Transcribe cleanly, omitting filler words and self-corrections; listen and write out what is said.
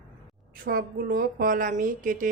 সবগুলো ফল আমি কেটে।